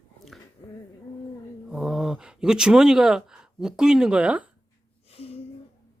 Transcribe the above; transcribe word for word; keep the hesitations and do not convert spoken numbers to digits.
어, 이거 주머니가 웃고 있는 거야?